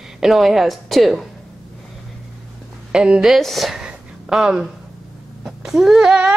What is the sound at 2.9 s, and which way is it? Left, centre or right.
Speech, centre.